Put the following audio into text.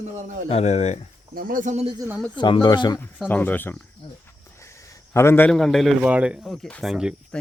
എന്ന് പറഞ്ഞ പോലെ അതെ അതെ. നമ്മളെ സംബന്ധിച്ച് നമുക്ക് സന്തോഷം സന്തോഷം. അതെന്തായാലും കണ്ടതിൽ ഒരുപാട് thank you.